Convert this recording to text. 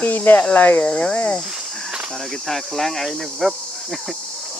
ពីរនាក់ឡើយហ្នឹង តែគេថាខ្លាំងឯងនេះវឹប។